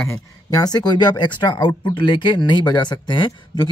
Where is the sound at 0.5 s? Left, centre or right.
Left.